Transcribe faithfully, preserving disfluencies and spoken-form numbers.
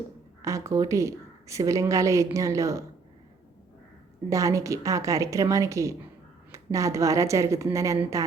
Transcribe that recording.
ఆ కోటి శివలింగాల యజ్ఞంలో దానికి ఆ కార్యక్రమానికి నా ద్వారా జరుగుతుందని ఎంత.